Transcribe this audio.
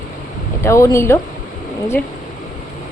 এটা ও নিল, এই যে।